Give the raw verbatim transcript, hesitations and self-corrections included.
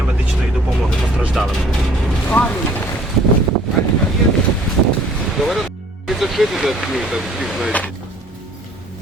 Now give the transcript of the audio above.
Медичної допомоги постраждалим. Говорят, тридцать шесть это, ну, это фиг знает.